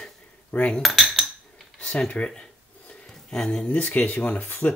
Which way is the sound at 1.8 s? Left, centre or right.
Left.